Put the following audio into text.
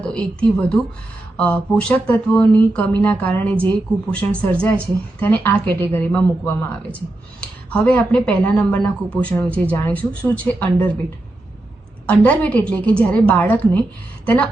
તો એકથી વધુ પોષક તત્વોની કમીના કારણે જે કુપોષણ સર્જાય છે તેને આ કેટેગરીમાં મૂકવામાં આવે છે. હવે આપણે પહેલા નંબરના કુપોષણ વિશે જાણીશું. શું છે અંડરવેટ? અંડરવેટ એટલે કે જ્યારે બાળકને તેના